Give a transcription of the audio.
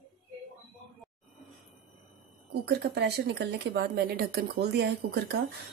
Cooker का pressure निकलने के बाद मैंने ढक्कन खोल दिया है कुकर का।